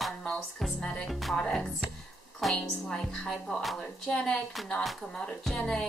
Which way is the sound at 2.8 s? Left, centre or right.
Centre.